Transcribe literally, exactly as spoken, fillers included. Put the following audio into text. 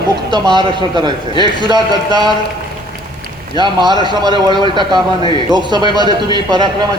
मुक्त महाराष्ट्र करायचं. एक सुद्धा गद्दार या महाराष्ट्रामध्ये वळवळता कामा नये. लोकसभेमध्ये तुम्ही पराक्रम.